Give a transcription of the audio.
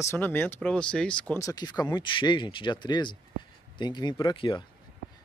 Estacionamento para vocês, quando isso aqui fica muito cheio, gente, dia 13, tem que vir por aqui, ó.